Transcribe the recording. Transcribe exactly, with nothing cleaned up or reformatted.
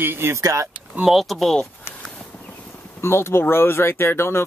You've got multiple, multiple rows right there. Don't know.